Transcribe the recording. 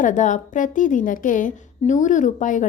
ಪ್ರತಿ ದಿನಕ್ಕೆ 100 ರೂಪಾಯಿಗಳ.